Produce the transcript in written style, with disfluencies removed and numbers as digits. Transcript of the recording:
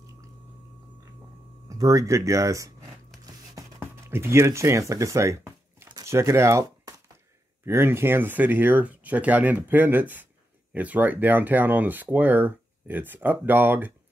Very good, guys. If you get a chance, like I say, check it out. If you're in Kansas City here, check out Independence. It's right downtown on the square. It's Updog.